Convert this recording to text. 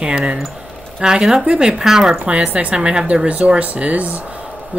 Cannon. I can upgrade my power plants next time I have the resources.